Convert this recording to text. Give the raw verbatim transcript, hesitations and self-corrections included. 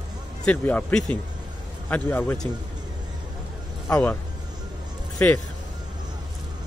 Still we are breathing and we are waiting our faith.